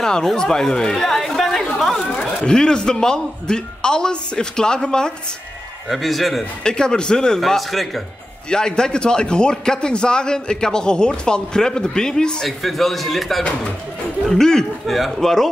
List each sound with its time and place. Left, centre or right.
0.0 s speech: centre
1.8 s chatter: centre
2.4 s a man's voice: centre
5.9 s a man's voice: centre
6.6 s a man's voice: centre
8.5 s a man's voice: centre
12.4 s a man's voice: centre
14.9 s a man's voice: centre